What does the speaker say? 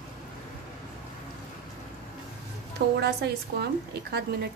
थोड़ा सा इसको हम एक आध मिनट।